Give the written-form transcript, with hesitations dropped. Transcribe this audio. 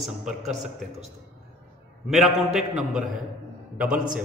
संपर्क कर सकते हैं। दोस्तों, मेरा कॉन्टैक्ट नंबर है 77।